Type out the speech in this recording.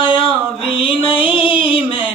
وی نہیں میں۔